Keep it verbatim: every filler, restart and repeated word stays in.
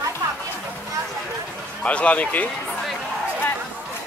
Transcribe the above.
Máš hlavníky?